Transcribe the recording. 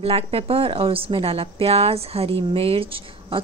Black pepper और उसमें डाला प्याज, हरी मिर्च और।